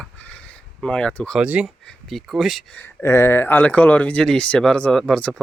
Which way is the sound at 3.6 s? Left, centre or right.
Left.